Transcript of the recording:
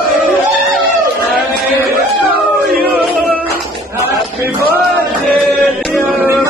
Happy birthday.